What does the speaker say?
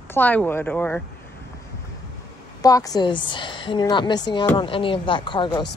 plywood or boxes, and you're not missing out on any of that cargo.